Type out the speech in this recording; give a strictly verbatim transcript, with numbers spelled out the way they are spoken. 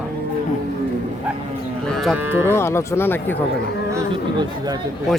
পঁচাত্তরও আলোচনা নাকি হবে না। পঁয়ষট্টি বলছি।